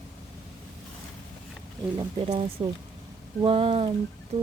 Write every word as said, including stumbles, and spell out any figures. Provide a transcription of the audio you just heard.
Ilang piraso? One, two,